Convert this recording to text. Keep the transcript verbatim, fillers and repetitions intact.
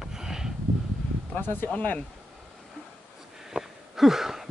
Transaksi online. Huh.